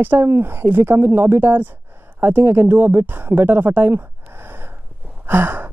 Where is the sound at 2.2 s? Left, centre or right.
Right.